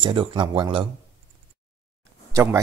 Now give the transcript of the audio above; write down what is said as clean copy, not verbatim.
Sẽ được làm quan lớn. Trong bản.